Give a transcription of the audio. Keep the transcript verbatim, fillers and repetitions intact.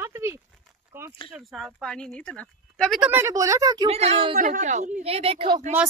हाथ भी कौन से करूँ साफ, पानी नहीं इतना। तभी तो मैंने बोला था कि ऊपर धो के आओ। ये देखो।